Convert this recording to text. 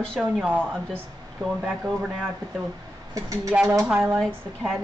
Showing y'all, I'm just going back over now. I put the yellow highlights, the